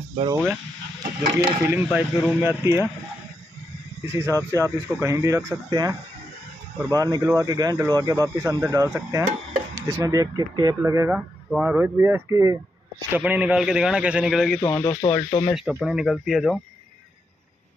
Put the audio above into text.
भरोगे, जो कि ये फिलिंग पाइप के रूप में आती है। इस हिसाब से आप इसको कहीं भी रख सकते हैं और बाहर निकलवा के गैस डलवा के वापस अंदर डाल सकते हैं। इसमें भी एक केप लगेगा। तो हाँ रोहित भैया, इसकी स्टपनी निकाल के दिखाना कैसे निकलेगी। तो हाँ दोस्तों, अल्टो में स्टपनी निकलती है जो।